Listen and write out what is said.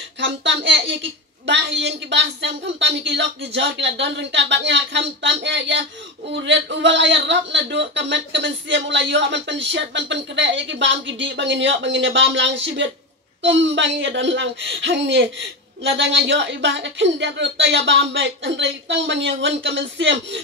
Kham tam e ye ki bah yang ki bah sam kham tam ki lok ki jor ki la don rengkat bat nga kham tam e ya uret uwal ayar rap na do kamet kamen siam ula yo man pen shet man pen kre ye ki bam ki di bangin yo bangin ya bam lang sibet kum bang ya don lang hang ni ladang ayo ibah khendiat ru ta ya bam bai tan rei tang bang ya hon kamen siam.